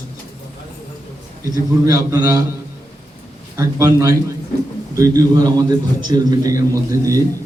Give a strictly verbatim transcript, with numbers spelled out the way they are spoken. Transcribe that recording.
ইতিপূর্বে আপনারা একবার নয়, দুই দুইবার আমাদের ভার্চুয়াল মিটিংয়ের মধ্যে দিয়ে।